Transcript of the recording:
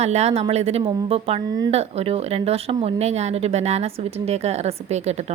അല്ല, നമ്മളിതിന് മുമ്പ് പണ്ട് ഒരു 2 വർഷം മുന്നേ ഞാനൊരു ബനാന സ്വീറ്റിന്റെയൊക്കെ റെസിപ്പിയൊക്കെ ഇട്ടിട്ടുണ്ട്.